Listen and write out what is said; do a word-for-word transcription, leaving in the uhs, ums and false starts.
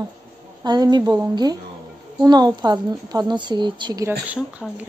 Анеми болонги? Уна подноси чӣ гиракшон қангир.